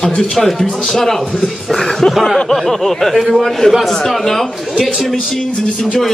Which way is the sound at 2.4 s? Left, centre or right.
Centre.